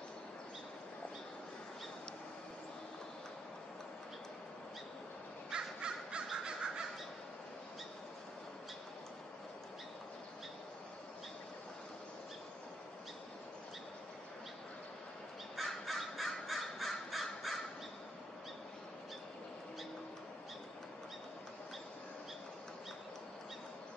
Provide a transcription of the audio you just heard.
(no speech)